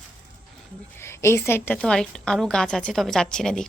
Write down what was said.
এই সাইডটা তো আরও গাছ আছে, তবে যাচ্ছি না।